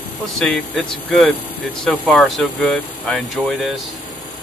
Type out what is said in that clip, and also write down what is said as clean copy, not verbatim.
We'll see. It's good. It's so far so good. I enjoy this.